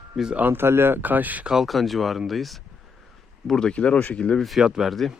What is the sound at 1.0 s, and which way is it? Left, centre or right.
Speech, right.